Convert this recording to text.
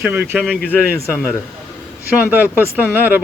Ülkemin güzel insanları. Şu anda Alparslan'la araba.